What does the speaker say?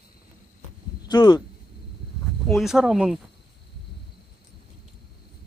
이 사람은.